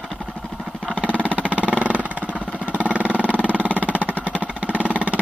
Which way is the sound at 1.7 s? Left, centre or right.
Right.